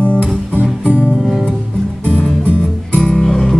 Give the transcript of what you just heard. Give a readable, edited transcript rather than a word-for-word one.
(no speech)